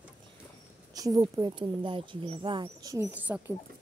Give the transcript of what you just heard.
Tive a oportunidade de gravar? Tive, só que eu